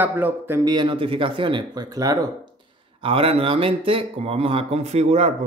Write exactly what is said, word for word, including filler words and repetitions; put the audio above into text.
AppLock te envíe notificaciones? Pues claro. Ahora nuevamente, como vamos a configurar por